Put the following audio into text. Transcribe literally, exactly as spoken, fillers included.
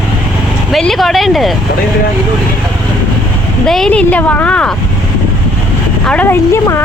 വലിയ കുടയുണ്ട്. വെയിലില്ല, വാ. അവിടെ വലിയ മാ.